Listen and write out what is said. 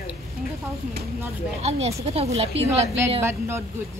गोथाव mono, not bad. आंनियासो गोथाव, गुलापि। Not bad but not good.